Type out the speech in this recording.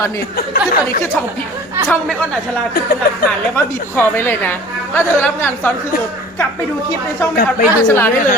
ตอนนี้คือช่องแม่อ้อนอัชราคือเป็นหลักฐานแล้วว่าบีบคอไว้เลยนะถ้าเธอรับงานซ้อนคือกลับไปดูคลิปในช่องแม่อ้อนอัชราได้เลย